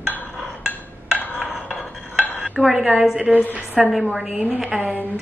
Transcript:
Good morning, guys. It is Sunday morning and